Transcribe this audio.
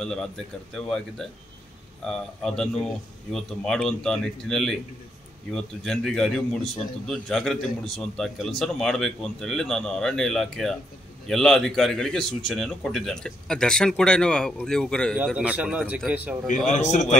ಆದ್ಯ ಕರ್ತವ್ಯವಾಗಿದೆ. ಅದನ್ನು ಇವತ್ತು ಮಾಡುವಂಥ ನಿಟ್ಟಿನಲ್ಲಿ ಇವತ್ತು ಜನರಿಗೆ ಅರಿವು ಮೂಡಿಸುವಂಥದ್ದು, ಜಾಗೃತಿ ಮೂಡಿಸುವಂಥ ಕೆಲಸನ ಮಾಡಬೇಕು ಅಂತ ಹೇಳಿ ನಾನು ಅರಣ್ಯ ಇಲಾಖೆಯ ಎಲ್ಲ ಅಧಿಕಾರಿಗಳಿಗೆ ಸೂಚನೆಯನ್ನು ಕೊಟ್ಟಿದ್ದೇನೆ. ದರ್ಶನ್ ಕೂಡ ಏನೋ ಹುಲಿ ಉಗ್ರ.